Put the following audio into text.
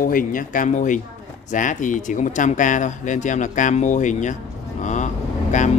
Mô hình nhá, cam mô hình. Giá thì chỉ có 100k thôi. Lên cho em là cam mô hình nhá. Đó, cam.